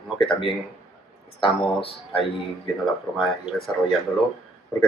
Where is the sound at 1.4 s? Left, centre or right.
Centre.